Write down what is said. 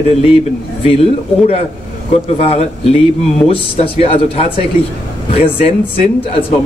Leben will oder, Gott bewahre, leben muss, dass wir also tatsächlich präsent sind als